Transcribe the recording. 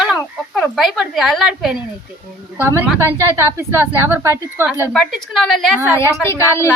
ఒక్కరు భయపడిపోయి అల్లాడిపోయాను నేనైతే. కొమరికి పంచాయతీ ఆఫీస్ లో అసలు ఎవరు పట్టించుకోవట్లేదు. పట్టించుకున్న వాళ్ళు లేదు sir. ST colony.